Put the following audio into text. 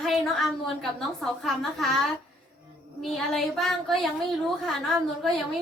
ให้น้องอามนวลกับน้องเสาคำนะคะ มีอะไรบ้างก็ยังไม่รู้ค่ะ น้องอามนวลก็ยังไม่